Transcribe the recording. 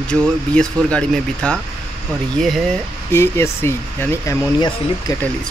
जो BS4 गाड़ी में भी था। और ये है ASC यानी ammonia slip catalyst.